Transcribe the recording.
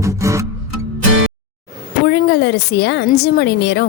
புழுங்கலரிசியை 5 மணி நேரம்.